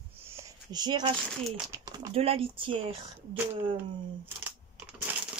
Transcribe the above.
J'ai racheté de la litière de...